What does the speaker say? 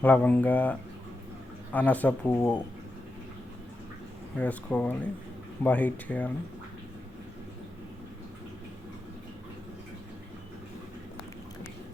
లవంగ, అనాస పువ్వు వేసుకోవాలి. బాగా హీట్ చేయాలి.